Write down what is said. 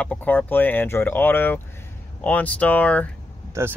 Apple CarPlay, Android Auto, OnStar, does